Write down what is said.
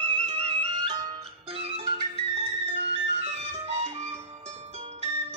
(no speech)